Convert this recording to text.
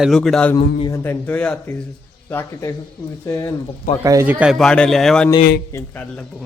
લુગડા મમ્મી હંધાઈને ધોયા હતી, રાખી તે સૂકવું છે ને પપ્પા કાંઈ હજી કાંઈ ભાડે લે આવ્યા નહીં, કેમ કે આજ લગભગ.